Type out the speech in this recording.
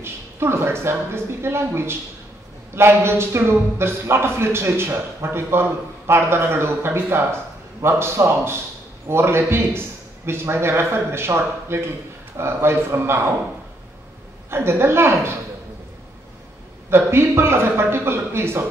Tulu, for example, they speak a language. Language, Tulu, there's a lot of literature, what we call Pardhanagalu, Kavitas, work songs, oral epics, which I may refer in a short little while from now. And then the land. The people of a particular piece of